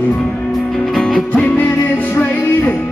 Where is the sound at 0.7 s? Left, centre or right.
Centre.